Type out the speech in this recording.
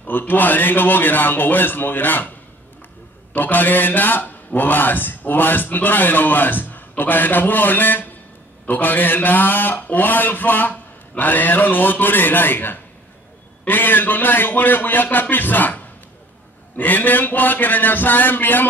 Otwarenge Bogirango, West Mogirango, tokagenda Bobasi, Bobasi ntoragenda Bobasi, tokagenda Bwone, tokagenda Walfa, na rero nigo tore iga iga. Egento naigure buya kabisa, nende nkwakera Nyasaye mbuya.